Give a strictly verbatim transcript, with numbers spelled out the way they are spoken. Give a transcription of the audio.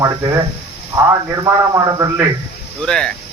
ಮಾಡಿದ್ದೇವೆ. ಆ ನಿರ್ಮಾಣ ಮಾಡೋದ್ರಲ್ಲಿ. ಇವರೇ.